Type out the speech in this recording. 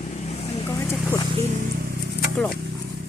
มันก็จะขุดดิน กลบ